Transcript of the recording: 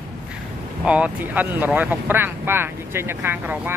RTN 165បាទយើងចេញនៅខាងក្រវ៉ា។